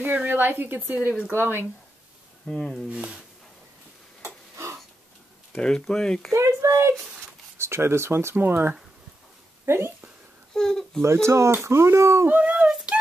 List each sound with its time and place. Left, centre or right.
0.0 s a woman's voice: right
0.4 s a woman's voice: right
2.6 s speech: centre
2.9 s speech: centre
4.2 s a sound: right
5.6 s speech: centre
6.3 s a child's voice: right
8.4 s a woman's voice: right
10.5 s speech: centre
11.0 s speech: right
11.6 s speech: right
12.6 s a sound: right